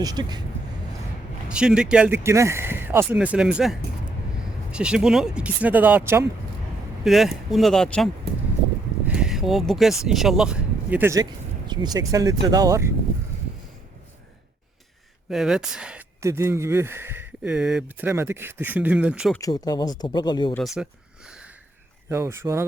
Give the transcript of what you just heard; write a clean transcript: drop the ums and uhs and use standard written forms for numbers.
Düştük. Şimdi geldik yine asıl meselemize. İşte şimdi bunu ikisine de dağıtacağım. Bir de bunu da dağıtacağım. O bu kez inşallah yetecek. Çünkü 80 litre daha var. Ve evet, dediğim gibi bitiremedik. Düşündüğümden çok çok daha fazla toprak alıyor burası. Ya şu ana